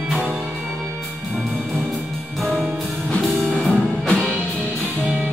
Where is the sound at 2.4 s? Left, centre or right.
Centre.